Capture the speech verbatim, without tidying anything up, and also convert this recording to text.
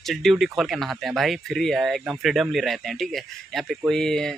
चड्डी उड्डी खोल के नहाते हैं भाई, फ्री है एकदम, फ्रीडमली रहते हैं, ठीक है। यहाँ पे कोई।